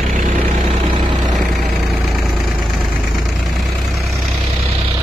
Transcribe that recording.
(no speech)